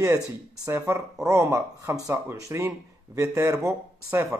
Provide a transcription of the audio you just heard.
رياتي 0، روما 25، فيتيربو 0.